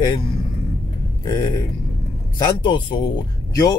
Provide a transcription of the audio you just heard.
Santos, o yo.